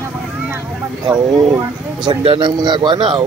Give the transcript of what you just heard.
Oo, pasagdan ng mga kuana.